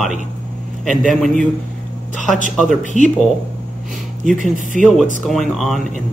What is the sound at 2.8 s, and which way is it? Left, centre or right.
Speech, left.